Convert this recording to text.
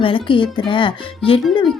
விளக்கு ஏற்றுற, என்ன?